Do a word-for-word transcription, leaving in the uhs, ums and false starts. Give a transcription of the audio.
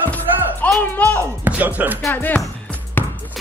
Almost. It's your turn. Goddamn.